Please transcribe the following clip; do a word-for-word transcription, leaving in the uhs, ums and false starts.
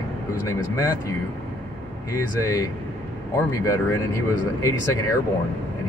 Whose name is Matthew. He is a Army veteran, and he was eighty-second Airborne, and